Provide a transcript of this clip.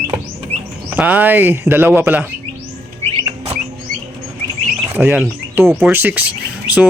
Ay, dalawa pala. Ayan, 2, 4, 6. So,